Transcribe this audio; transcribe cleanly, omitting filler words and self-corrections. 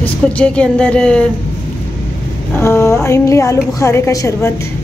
इस कुज्जे के अंदर इमली आलू बुखारे का शरबत।